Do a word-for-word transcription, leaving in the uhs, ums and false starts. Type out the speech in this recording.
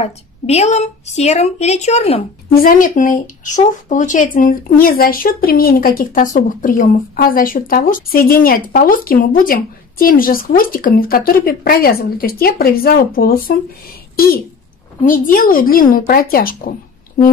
Белым, серым или черным. Незаметный шов получается не за счет применения каких-то особых приемов, а за счет того, что соединять полоски мы будем теми же хвостиками, которые провязывали. То есть я провязала полосу и не делаю длинную протяжку.